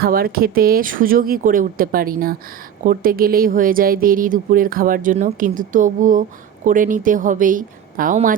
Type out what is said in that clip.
খাবার খেতে সুযোগই করে উঠতে পারি না, করতে গেলেই হয়ে যায় দেরি দুপুরের খাবার জন্য, কিন্তু তবুও করে নিতে হবেই। তাও।